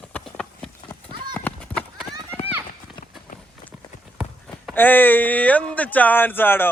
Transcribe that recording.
ഏയ് എന്ത് ചാൻസ് ആടോ.